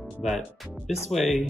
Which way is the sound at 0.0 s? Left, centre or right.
Centre.